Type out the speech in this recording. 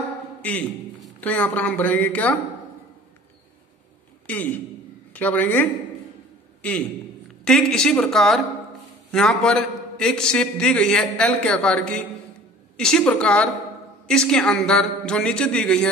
ई। तो यहाँ पर हम भरेंगे क्या? ई। क्या भरेंगे? ई। ठीक इसी प्रकार यहाँ पर एक शेप दी गई है एल के आकार की। इसी प्रकार इसके अंदर जो नीचे दी गई है।